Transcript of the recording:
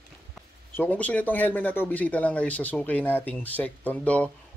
So kung gusto niyo tong helmet na to, bisita lang kayo sa suki nating Sec Tondo.